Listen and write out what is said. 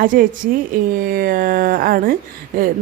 ആ ചേച്ചി ആണ്.